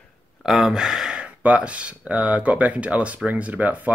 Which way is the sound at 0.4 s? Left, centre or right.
Centre.